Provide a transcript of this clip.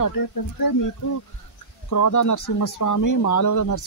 అటే వెళ్తే మీకు క్రోధ నరసింహస్వామి, మాలోల.